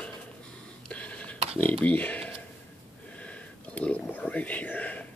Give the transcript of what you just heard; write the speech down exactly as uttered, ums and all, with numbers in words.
Maybe a little more right here.